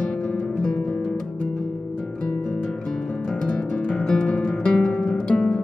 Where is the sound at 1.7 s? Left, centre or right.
Left.